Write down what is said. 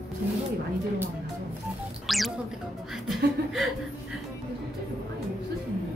정성이 많이 들어가긴 하죠. 잘못 선택한 것 같아요. 근데 손재주가 아예 없으신.